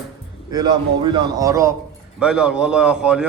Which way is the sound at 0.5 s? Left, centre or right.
Centre.